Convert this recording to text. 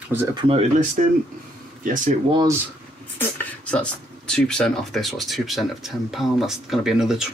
Was it a promoted listing? Yes, it was. So that's 2% off this. What's 2% of £10? That's going to be another